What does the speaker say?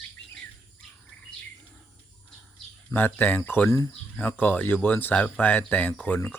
มาแต่งขนแล้วเกาะอยู่บนสายไฟแต่งขน